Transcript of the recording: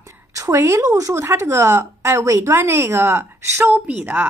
垂露树它这个尾端那个收笔的。